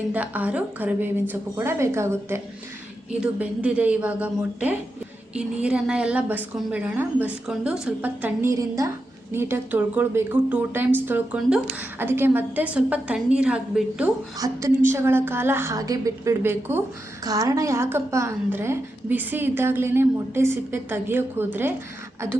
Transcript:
6 ಕರಿಬೇವಿನ ಸೊಪ್ಪು ಕೂಡ ಬೇಕಾಗುತ್ತೆ. ಇದು ಬೆಂದಿದೆ ಇವಾಗ ಮೊಟ್ಟೆ. ಈ ನೀರನ್ನು ಎಲ್ಲ ಬಸ್ಕೊಂಡ್ಬಿಡೋಣ. ಬಸ್ಕೊಂಡು ಸ್ವಲ್ಪ ತಣ್ಣೀರಿಂದ ನೀಟಾಗಿ ತೊಳ್ಕೊಳ್ಬೇಕು. 2 ಟೈಮ್ಸ್ ತೊಳ್ಕೊಂಡು ಅದಕ್ಕೆ ಮತ್ತೆ ಸ್ವಲ್ಪ ತಣ್ಣೀರು ಹಾಕಿಬಿಟ್ಟು 10 ನಿಮಿಷಗಳ ಕಾಲ ಹಾಗೆ ಬಿಟ್ಬಿಡಬೇಕು. ಕಾರಣ ಯಾಕಪ್ಪ ಅಂದರೆ ಬಿಸಿ ಇದ್ದಾಗಲೇ ಮೊಟ್ಟೆ ಸಿಪ್ಪೆ ತೆಗಿಯೋಕೆ ಹೋದರೆ ಅದು.